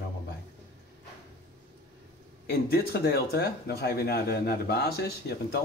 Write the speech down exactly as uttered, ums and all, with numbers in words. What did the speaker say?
Allemaal bij. In dit gedeelte, dan ga je weer naar de, naar de basis. Je hebt een